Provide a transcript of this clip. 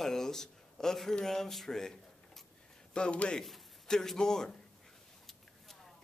Bottles of Haram spray. But wait, there's more.